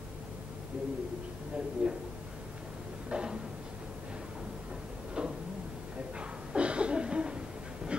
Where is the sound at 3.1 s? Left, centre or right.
Centre.